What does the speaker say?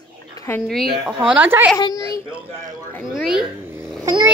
Henry, hold on tight, Henry. Henry. Henry.